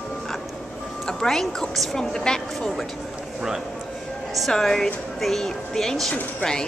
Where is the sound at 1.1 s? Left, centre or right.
Centre.